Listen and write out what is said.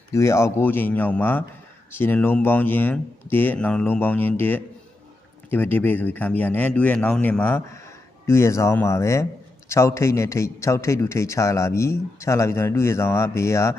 သူရဲ့အောက်9ချိန်မြောက်မှာရှင်းနှလုံးပေါင်းခြင်း1နောက်နှလုံးပေါင်းခြင်း1ဒီပဲဒီပဲဆိုပြီးခံပြီးရတယ်။သူရဲ့နောက်နှစ်မှာသူ့ရဲ့ဇောင်းမှာပဲ6ထိပ်နဲ့ထိပ်6ထိပ်တူထိပ်ချလာပြီ။ချလာပြီဆိုတော့သူ့ရဲ့ဇောင်းကဘေးက